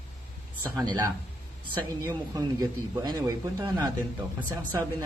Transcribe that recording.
Sa kanila. Sa inyo mukhang negatibo. Anyway, puntahan natin to. Kasi ang sabi na